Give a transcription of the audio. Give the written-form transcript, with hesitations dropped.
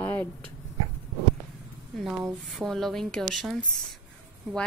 Now following questions. Why